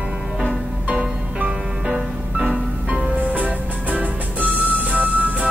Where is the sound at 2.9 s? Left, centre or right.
Right.